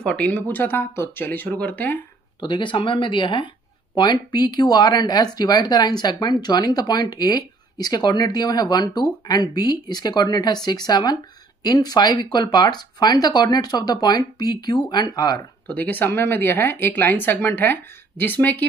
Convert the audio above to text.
14 में पूछा था। तो चलिए शुरू करते हैं। तो देखिए समय में दिया है point P Q R and S divide the line segment joining the point A, इसके कोऑर्डिनेट दिए हुए हैं 1 2 एंड B, इसके कोऑर्डिनेट है 6 7 in 5 equal parts. Find the coordinates of the point P Q and R। तो देखिए समय में दिया है एक लाइन सेगमेंट है जिसमें कि